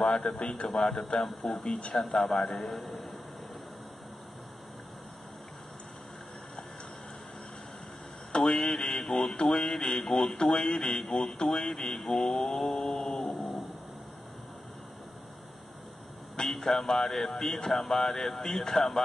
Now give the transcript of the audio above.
ဘာတသိန်းကဘာတသန်းပိုပြီးချမ်းသာပါတယ်။ သွေးတွေကိုသွေးတွေကိုသွေးတွေကိုသွေးတွေကို တီးခံပါတယ်တီးခံပါတယ်တီးခံပါ။